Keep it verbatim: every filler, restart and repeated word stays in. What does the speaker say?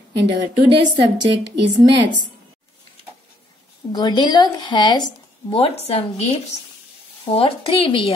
And our today's subject is maths. Goldilocks has bought some gifts for three bears.